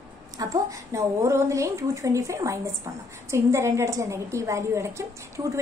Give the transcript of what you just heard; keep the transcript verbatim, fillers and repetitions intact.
அப்போ நான் ஓரோன்னுலேயும் two twenty five minus பண்ணோம். ஸோ இந்த ரெண்டு இடத்துல நெகட்டிவ் வேல்யூ கிடைக்கும். டூ.